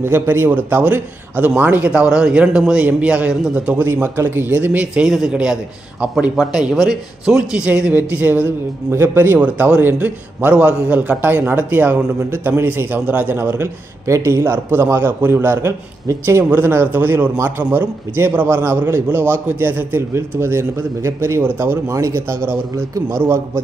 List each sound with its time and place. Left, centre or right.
0.0 s a man's voice: right
5.0 s a man's voice: centre; by 21.7 s right
21.8 s speech: right